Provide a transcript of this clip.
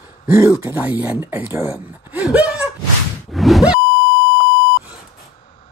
Lurte deg igjen, Eldøen.